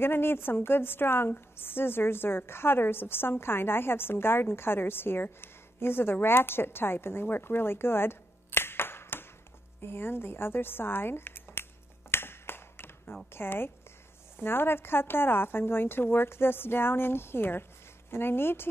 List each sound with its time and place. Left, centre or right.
0.0 s a woman's voice: left
12.1 s finger snapping: left
13.3 s a woman's voice: left